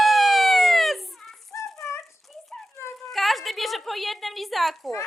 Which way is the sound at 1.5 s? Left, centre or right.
Left.